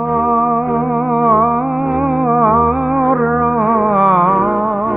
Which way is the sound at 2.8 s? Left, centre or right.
Centre.